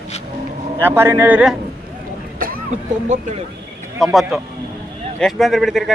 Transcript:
ವ್ಯಾಪಾರ ಏನು ಹೇಳಿರಿ? 90. 90. ಎಷ್ಟು ಬಂದ್ರೆ ಬಿಡ್ತೀರಿ?